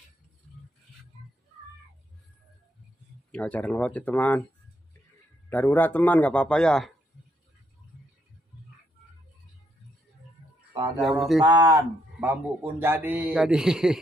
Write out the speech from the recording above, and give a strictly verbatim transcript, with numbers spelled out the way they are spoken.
Nah, cara ngelot ya teman. Darurat teman, nggak apa-apa ya. Pada rotan, bambu pun jadi. Jadi.